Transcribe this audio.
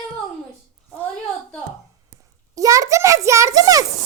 Olmuş. Oluyor da. Yardım et, yardım et.